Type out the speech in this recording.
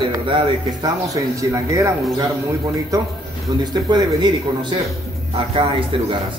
De verdad, de que estamos en Chilanguera, un lugar muy bonito, donde usted puede venir y conocer acá este lugar.